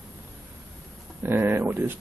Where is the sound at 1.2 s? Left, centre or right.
Right.